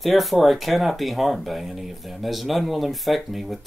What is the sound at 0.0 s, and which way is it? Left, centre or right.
Speech, centre.